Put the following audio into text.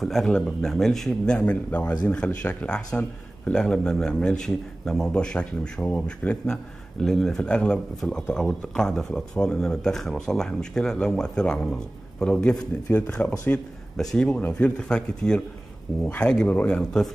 في الأغلب ما بنعملش، بنعمل لو عايزين نخلي الشكل أحسن، في الأغلب ما بنعملش لو موضوع الشكل مش هو مشكلتنا، لأن في الأغلب أو القاعدة في الأطفال ان أنا بتدخل وأصلح المشكلة لو مؤثرة على النظر. فلو جفن في ارتخاء بسيط بسيبه، لو في ارتخاء كتير وحاجب الرؤية عن الطفل.